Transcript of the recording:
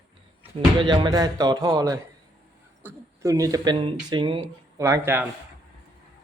นี่ก็ยังไม่ได้ต่อท่อเลย ตัวนี้จะเป็นซิงค์ล้างจาน